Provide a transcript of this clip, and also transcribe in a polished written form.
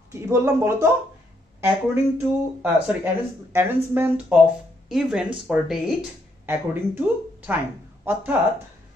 কি বললাম বলতো? According to, sorry, arrangement of events or date according to time. অর্থাৎ